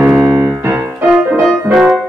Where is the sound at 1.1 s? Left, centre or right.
Centre.